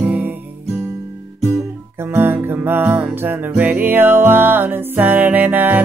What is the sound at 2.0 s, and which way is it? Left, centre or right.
Music, right.